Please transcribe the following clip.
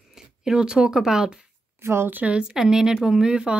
It will talk about vultures, and then it will move on.